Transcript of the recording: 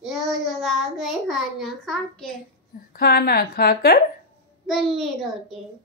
लगा के खाना खा के। खाना खाकर बनी रोटी।